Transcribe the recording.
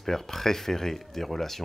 Préféré des relations.